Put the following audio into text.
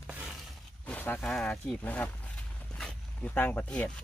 ทุกสาขาอาชีพนะครับ อยู่ต่างประเทศ